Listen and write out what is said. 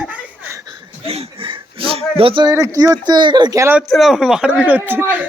দর্শক, এটা কি হচ্ছে? এখানে খেলা হচ্ছে না, মারপিট হচ্ছে।